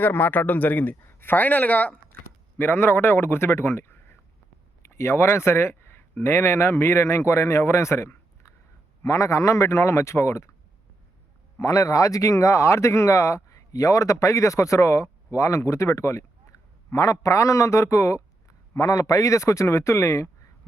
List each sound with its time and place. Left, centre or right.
0.0 s speech: left
2.6 s speech: left
9.0 s speech: left
11.6 s a man's voice: left
18.8 s speech: left